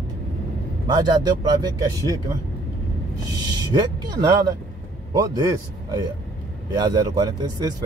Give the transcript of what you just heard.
Mas já deu pra ver que é chique, né? Chique não, né? Desse. Aí, ó. PA 046.